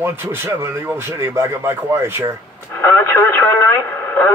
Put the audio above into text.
127, New York City, back at my quiet chair. 219.